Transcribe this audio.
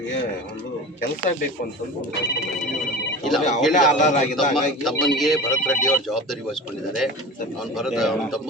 ಒಂದು ಕೆಲಸ ಬೇಕು ಅಂತಂದು. ಇಲ್ಲ, ಅವನೇ ಆಧಾರ ಆಗಿದೆ. ತಮ್ಮನಿಗೆ ಭರತ್ ರೆಡ್ಡಿ ಅವರು ಜವಾಬ್ದಾರಿ ವಹಿಸ್ಕೊಂಡಿದ್ದಾರೆ. ಅವ್ನು ಭರತ್, ಅವ್ನ ತಮ್ಮ.